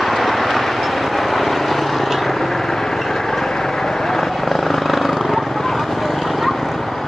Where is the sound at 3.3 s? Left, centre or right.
Centre.